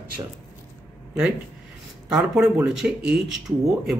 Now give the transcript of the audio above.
আচ্ছা, রাইট। তারপরে বলেছে H2O।